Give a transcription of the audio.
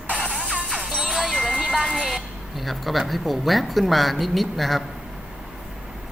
นี้เราอยู่กันที่บ้านเพ นี่ครับก็แบบให้โผล่แวบขึ้นมานิดๆนะครับ